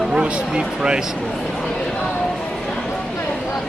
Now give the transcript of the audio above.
Roast beef rice bowl.